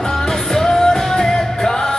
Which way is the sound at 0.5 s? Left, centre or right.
Centre.